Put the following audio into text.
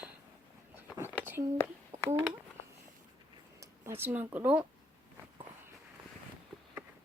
챙기고 마지막으로.